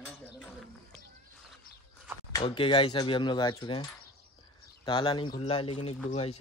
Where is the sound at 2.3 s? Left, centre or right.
Centre.